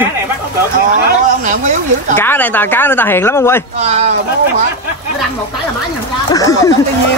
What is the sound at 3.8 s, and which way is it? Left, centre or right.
Speech, centre.